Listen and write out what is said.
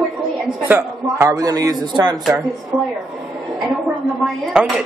So, how are we going to use this time, sir? Oh, yeah.